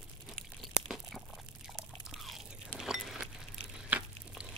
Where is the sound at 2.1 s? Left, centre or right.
Centre.